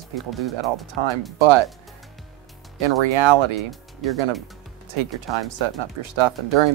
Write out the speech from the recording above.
People do that all the time, but in reality, you're going to take your time setting up your stuff, and during